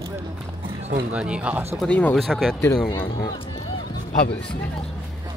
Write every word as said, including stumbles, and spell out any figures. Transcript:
こんなに、あ、あそこで今うるさくやってるのもあのパブですね。